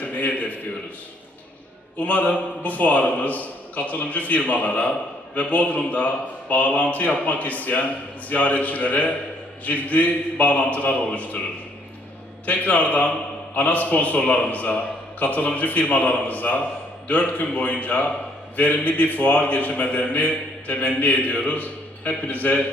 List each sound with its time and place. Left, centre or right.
0.0 s a sound: left
2.0 s a man's voice: left
12.5 s a man's voice: left